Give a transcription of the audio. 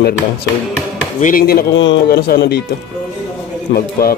Lang. So willing din akong mag ano sana dito. Magpa